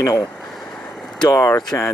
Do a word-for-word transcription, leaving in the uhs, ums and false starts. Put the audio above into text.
You know, dark and.